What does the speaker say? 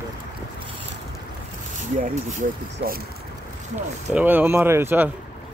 Yeah, he's a great consultant. Pero bueno, vamos a regresar.